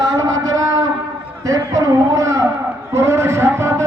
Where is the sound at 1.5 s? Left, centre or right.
Right.